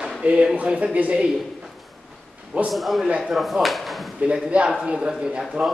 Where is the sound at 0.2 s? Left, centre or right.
Centre.